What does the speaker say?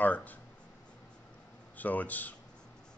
Art. So it's